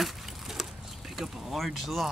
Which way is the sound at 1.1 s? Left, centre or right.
Centre.